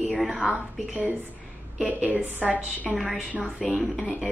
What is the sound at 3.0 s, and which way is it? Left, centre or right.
Speech, centre.